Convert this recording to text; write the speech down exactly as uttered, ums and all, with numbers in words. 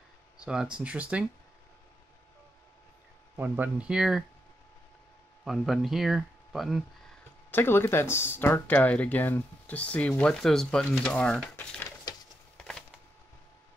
So that's interesting. One button here, one button here, button. Take a look at that start guide again to see what those buttons are.